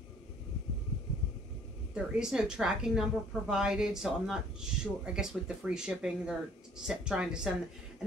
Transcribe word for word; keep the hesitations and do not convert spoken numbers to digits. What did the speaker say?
There is no tracking number provided, so I'm not sure. I guess with the free shipping, they're set, trying to send. And